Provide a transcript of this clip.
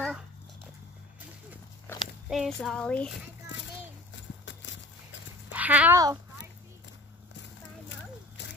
There's Ollie. I got in. How? By Mommy.